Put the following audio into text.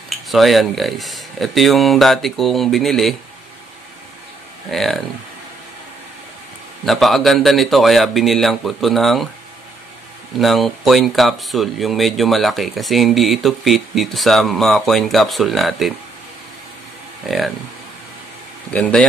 So ayan guys, ito yung dati kong binili. Ayan. Napakaganda nito kaya binilang ko ito ng coin capsule, yung medyo malaki kasi hindi ito fit dito sa mga coin capsule natin. Ayan. Ganda yan.